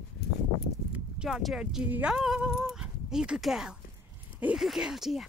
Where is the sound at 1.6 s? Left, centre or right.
Centre.